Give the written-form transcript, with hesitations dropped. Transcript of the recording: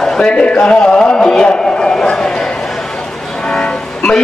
मैंने कहा हाँ भैया।